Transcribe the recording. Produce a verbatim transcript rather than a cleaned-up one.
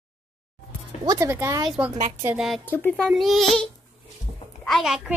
What's up, guys? Welcome back to the Cupid family. I got Chris.